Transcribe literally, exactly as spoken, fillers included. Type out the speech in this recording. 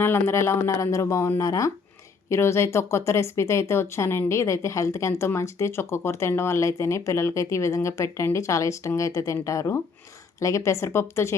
అందరూ ఎలా ఉన్నారు? అందరూ బాగున్నారా? ఈరోజు అయితే ఒక కొత్త రెసిపీతో అయితే వచ్చానండి. ఇదైతే హెల్త్కి ఎంతో మంచిది. చుక్కకూర తినడం వల్ల అయితేనే పిల్లలకైతే ఈ విధంగా పెట్టండి, చాలా ఇష్టంగా అయితే తింటారు. అలాగే పెసరపప్పుతో.